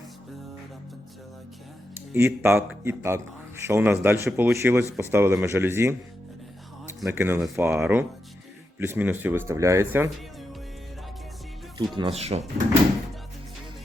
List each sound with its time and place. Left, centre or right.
2.1 s a man's voice: centre
11.9 s speech: right